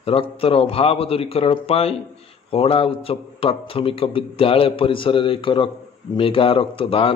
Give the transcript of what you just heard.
ରକ୍ତର ଅଭାବ ଦୂରୀକରଣ ପାଇଁ ଅଣା ଉଚ୍ଚ ପ୍ରାଥମିକ ବିଦ୍ୟାଳୟ ପରିସରରେ ଏକ ମେଗା ରକ୍ତଦାନ।